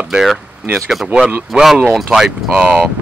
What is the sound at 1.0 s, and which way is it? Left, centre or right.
Speech, centre.